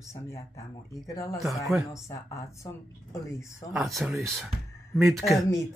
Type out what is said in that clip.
Sam ja tamo igrala Tako je. zajedno sa Acom Lisom. Aca Lisa. Mitke.